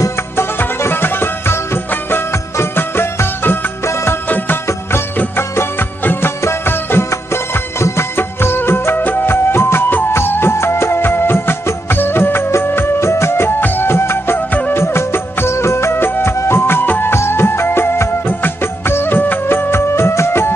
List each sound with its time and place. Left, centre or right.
0.4 s music: left
2.5 s music of bollywood: left
5.6 s music: left
8.2 s music: left